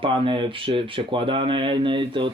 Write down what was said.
Przekładane, no i to.